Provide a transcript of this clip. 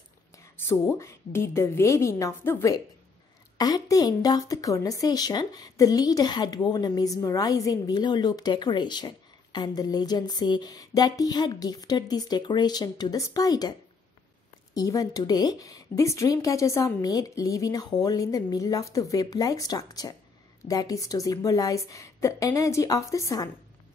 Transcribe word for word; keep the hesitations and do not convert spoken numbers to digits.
So did the weaving of the web. At the end of the conversation, the leader had worn a mesmerizing willow loop decoration, and the legends say that he had gifted this decoration to the spider. Even today, these dream catchers are made leaving a hole in the middle of the web-like structure. That is to symbolize the energy of the sun.